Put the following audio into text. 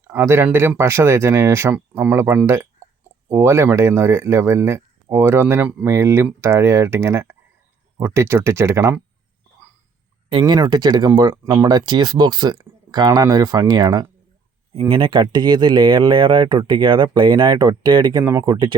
അത് രണ്ടിലും പശ തേച്ചതിന് ശേഷം നമ്മൾ പണ്ട് ഓലമിടയുന്ന ഒരു ലെവലിന് ഓരോന്നിനും മേളിലും താഴെയായിട്ടിങ്ങനെ ഒട്ടിച്ചൊട്ടിച്ചെടുക്കണം. ഇങ്ങനെ ഒട്ടിച്ചെടുക്കുമ്പോൾ നമ്മുടെ ചീസ് ബോക്സ് കാണാനൊരു ഭംഗിയാണ്. ഇങ്ങനെ കട്ട് ചെയ്ത് ലെയർ ലെയറായിട്ട് ഒട്ടിക്കാതെ പ്ലെയിനായിട്ട് ഒറ്റയടിക്ക് നമുക്ക്.